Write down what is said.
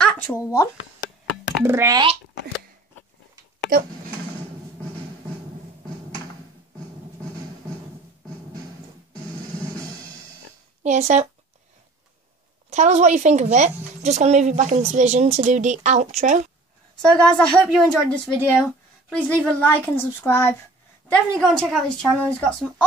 actual one. Go. Yeah, so tell us what you think of it. I'm just going to move it back into position to do the outro. So guys, I hope you enjoyed this video. Please leave a like and subscribe. Definitely go and check out his channel. He's got some